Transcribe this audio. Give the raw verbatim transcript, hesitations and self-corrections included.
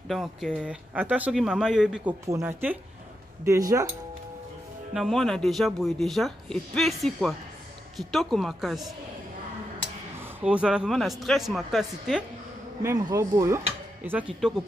Donc eh, ata soki mama yo oyebi kopona te, déjà na mwana déjà boye, déjà epesi kwa kitoko makasi, ozala vraiment na stress makasi te. Même robe oyo eza kitoko.